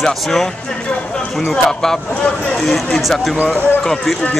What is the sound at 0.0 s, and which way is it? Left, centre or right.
Speech, centre.